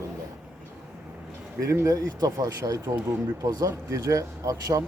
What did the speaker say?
Benim de ilk defa şahit olduğum bir pazar. Gece akşam.